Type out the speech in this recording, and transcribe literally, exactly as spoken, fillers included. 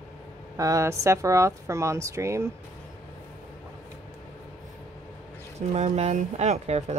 Uh, Sephiroth from On Stream. Merman. I don't care for that.